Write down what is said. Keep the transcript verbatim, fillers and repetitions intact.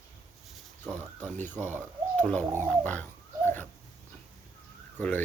ก็ตอนนี้ก็ทุเลาลงมาบ้างนะครับ ก็เลย